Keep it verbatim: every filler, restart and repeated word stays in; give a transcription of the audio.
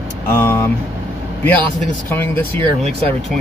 Um, but yeah, lots of things coming this year. I'm really excited for twenty.